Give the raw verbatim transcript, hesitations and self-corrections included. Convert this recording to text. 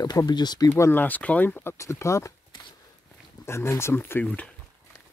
It'll probably just be one last climb up to the pub and then some food.